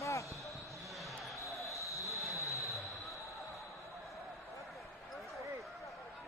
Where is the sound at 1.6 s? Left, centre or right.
Left.